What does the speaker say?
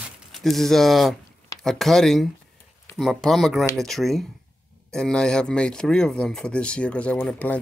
This is a cutting from a pomegranate tree, and I have made 3 of them for this year because I want to plant.